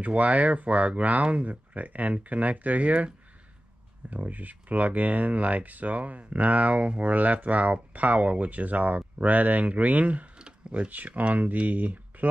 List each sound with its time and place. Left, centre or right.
0.0 s speech: right
4.1 s speech: right